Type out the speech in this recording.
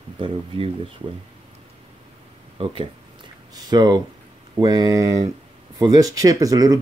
Better view this way. Okay, so for this chip is a little